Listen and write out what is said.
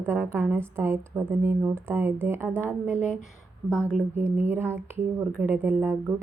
ಥರ ಕಾಣಿಸ್ತಾ ಇತ್ತು, ಅದನ್ನೇ ನೋಡ್ತಾ ಇದ್ದೆ. ಅದಾದಮೇಲೆ ಬಾಗಿಲಿಗೆ ನೀರು ಹಾಕಿ ಹೊರಗಡೆದೆಲ್ಲ.